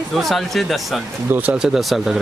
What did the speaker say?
2 साल से 10 साल। 2 साल से 10 साल तक।